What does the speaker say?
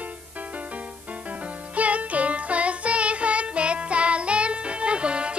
Je kind gezegend met talent, dan komt.